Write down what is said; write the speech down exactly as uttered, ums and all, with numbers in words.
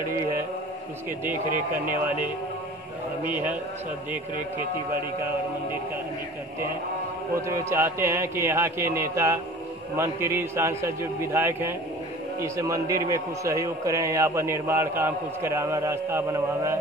है, उसके देख रेख करने वाले हम ही हैं। सब देख रेख खेती बाड़ी का और मंदिर का हम ही करते हैं। वो तो चाहते हैं कि यहाँ के नेता, मंत्री, सांसद जो विधायक हैं, इस मंदिर में कुछ सहयोग करें, यहाँ पर निर्माण काम कुछ करावें, रास्ता बनवावें।